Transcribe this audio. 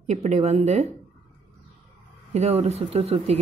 இப்படி வந்து இதை ஒரு சுற்று சுற்றி.